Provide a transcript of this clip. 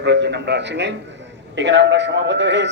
করার জন্য আমরা আসি নাই। এখানে আমরা সমাবেত হয়েছি।